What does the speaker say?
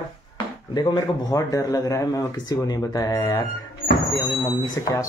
देखो मेरे को बहुत डर लग रहा है, मैं किसी को नहीं बताया यार। ऐसे अभी मम्मी से क्या।